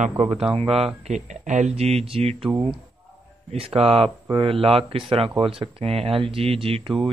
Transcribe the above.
आपको बताऊंगा कि LG G2 इसका आप लॉक किस तरह खोल सकते हैं। LG G2।